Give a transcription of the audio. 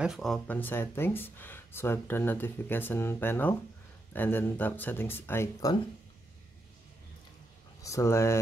Open settings, swipe the notification panel, and then tap settings icon. Select.